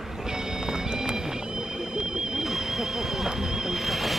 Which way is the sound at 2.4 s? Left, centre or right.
Centre.